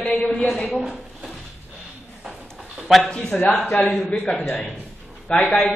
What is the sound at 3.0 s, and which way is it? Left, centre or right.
A man's voice, left.